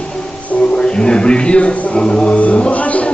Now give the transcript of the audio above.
Мне брегет. Ну, уже все.